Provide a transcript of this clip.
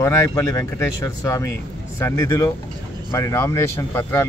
కోనాయిపల్లి వెంకటేశ్వర స్వామి సన్నిధిలో మరి నామినేషన్ పత్రాలు.